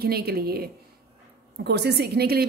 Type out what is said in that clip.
के लिए, कोर्सेज सीखने के लिए।